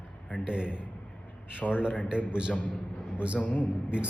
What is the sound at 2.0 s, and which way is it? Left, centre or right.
Speech, right.